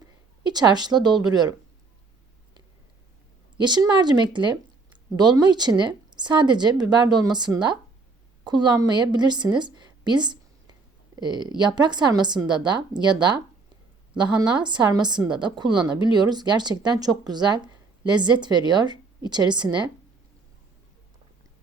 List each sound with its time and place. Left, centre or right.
0.4 s a woman's voice: centre
3.6 s a woman's voice: centre